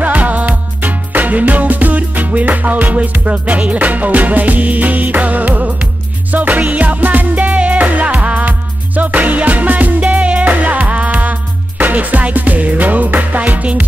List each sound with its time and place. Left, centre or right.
0.0 s music: right